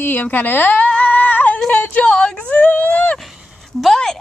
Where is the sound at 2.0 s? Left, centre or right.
Left.